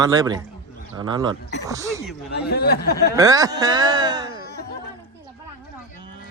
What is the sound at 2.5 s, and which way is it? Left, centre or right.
Speech, left.